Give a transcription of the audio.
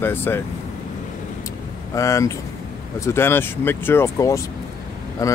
They say. And it's a Danish mixture, of course. And